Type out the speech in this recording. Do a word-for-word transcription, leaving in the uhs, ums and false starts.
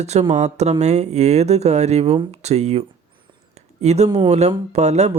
മാത്രമേ ഏത് കാര്യവും ചെയ്യൂ. ഇതുമൂലം പല.